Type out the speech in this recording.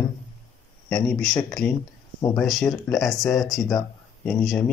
يعني بشكل مباشر الأساتذة، يعني جميع.